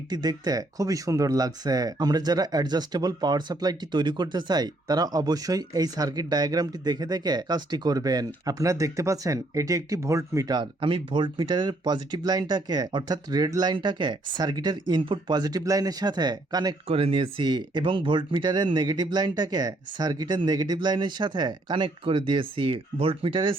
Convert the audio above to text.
দেখতে খুবই সুন্দর লাগছে। আমরা যারা অ্যাডজাস্টেবল পাওয়ার সাপ্লাইটি তৈরি করতে চাই, তারা অবশ্যই এই সার্কিট ডায়াগ্রামটি দেখে দেখে কাজটি করবেন। আপনারা দেখতে পাচ্ছেন, এটি একটি ভোল্ট মিটার। আমি ভোল্ট মিটারের পজিটিভ লাইনটাকে, অর্থাৎ রেড লাইনটাকে সার্কিটের ইনপুট পজিটিভ লাইনের সাথে কানেক্ট করে নিয়েছি এবং ভোল্ট মিটারের নেগেটিভ লাইনটাকে সার্কিটের নেগেটিভ লাইনের সাথে কানেক্ট করে দিয়েছি। ভোল্ট মিটারের